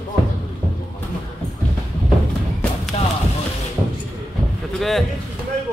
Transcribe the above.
자, 두 개.